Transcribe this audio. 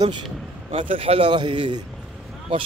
معناتها الحالة راهي.